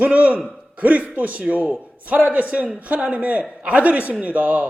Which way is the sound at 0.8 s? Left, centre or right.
Right.